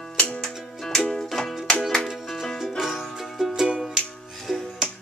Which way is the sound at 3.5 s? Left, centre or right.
Centre.